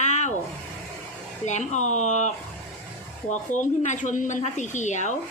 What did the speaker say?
ว แหลมออก หัวโค้งขึ้นมาชนบรรทัดสีเขียว